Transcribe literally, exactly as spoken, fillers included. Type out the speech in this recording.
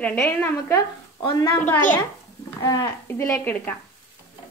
ഇനി നമുക്ക് ഒന്നാം പാല് ഇതിലേക്ക് എടുക്കാം.